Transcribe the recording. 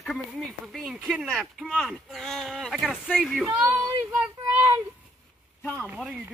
Coming with me for being kidnapped. Come on. I gotta save you. No, he's my friend. Tom, what are you doing?